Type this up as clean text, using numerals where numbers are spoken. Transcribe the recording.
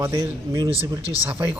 আমাদের মিউনিসিপ্যালিটির সাফাই।